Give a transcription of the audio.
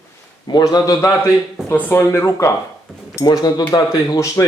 Можна додати тосольний рукав, можна додати й глушник.